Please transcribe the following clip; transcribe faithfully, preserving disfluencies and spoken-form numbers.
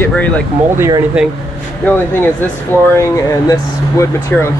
Get very like moldy or anything. The only thing is this flooring and this wood material.